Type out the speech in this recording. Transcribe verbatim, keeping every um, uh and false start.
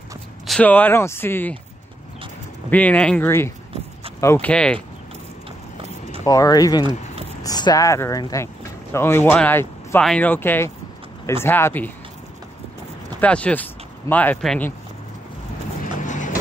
So I don't see being angry okay, or even sad or anything. The only one I find okay is happy. But that's just my opinion.